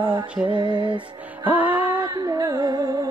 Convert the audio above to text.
Arches I know.